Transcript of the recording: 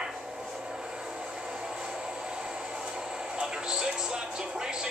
Under 6 laps of racing.